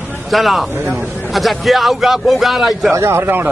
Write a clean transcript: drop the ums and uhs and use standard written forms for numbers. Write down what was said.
ଚାଲ। ଆଚ୍ଛା, କିଏ ଆଉ ଗାଁ, କୋଉ ଗାଁରେ ଆଇଛ? ଆଜ୍ଞା, ହରଡାମଣ୍ଡା।